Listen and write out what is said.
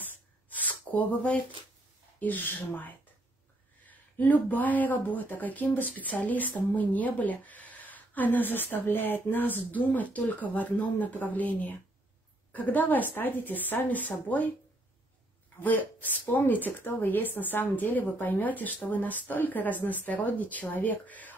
Сковывает и сжимает. Любая работа, каким бы специалистом мы ни были, она заставляет нас думать только в одном направлении. Когда вы останетесь сами собой, вы вспомните, кто вы есть на самом деле, вы поймете, что вы настолько разносторонний человек.